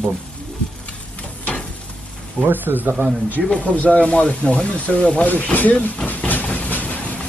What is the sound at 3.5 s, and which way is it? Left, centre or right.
Speech, left.